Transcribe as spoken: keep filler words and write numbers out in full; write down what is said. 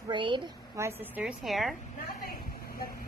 Braid my sister's hair.